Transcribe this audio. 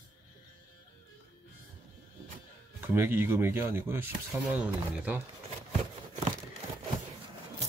금액이 이 금액이 아니고요. 14만원입니다.